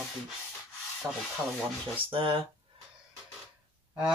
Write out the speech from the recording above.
Lovely double colour one just there.